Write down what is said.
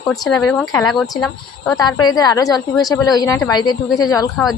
করছিলাম, এরকম খেলা করছিলাম। তো তারপরে এদের আরও জল পিপাসা বলে ওই জন্য একটা বাড়িতে ঢুকেছে জল খাওয়ার।